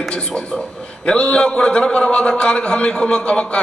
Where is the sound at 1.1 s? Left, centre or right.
Centre.